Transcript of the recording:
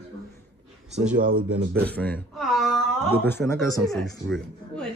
Since you always been the best friend. Aww. Good best friend, I got something for you for real. What?